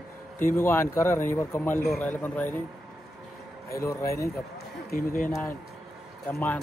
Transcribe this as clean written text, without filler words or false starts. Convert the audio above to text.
Team ko an kōrā renaaj bar kōṃṃan ilo raelepen rainin. Ilo rainin kab team kein an eṃṃaan.